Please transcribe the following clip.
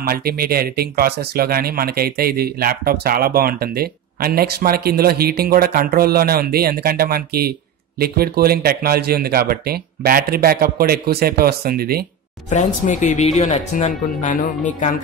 Multimedia editing ప్రాసెస్లో కానీ మనకైతే ఇది ల్యాప్టాప్ చాలా బాగుంటుంది. అండ్ నెక్స్ట్ మనకి ఇందులో హీటింగ్ కూడా కంట్రోల్లోనే ఉంది, ఎందుకంటే మనకి liquid cooling technology ఉంది కాబట్టి. బ్యాటరీ బ్యాకప్ కూడా ఎక్కువసేపే వస్తుంది ఇది. ఫ్రెండ్స్, మీకు ఈ వీడియో నచ్చింది అనుకుంటున్నాను. మీకు కనుక